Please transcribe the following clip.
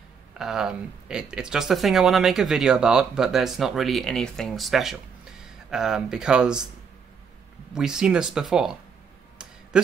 It's just a thing I want to make a video about, but there's not really anything special, because we've seen this before. This